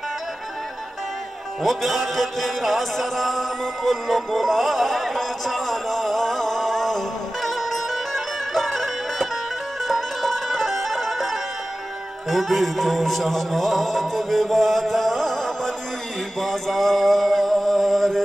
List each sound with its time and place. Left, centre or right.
1.6 s music: centre
9.8 s bagpipes: centre
12.3 s music: centre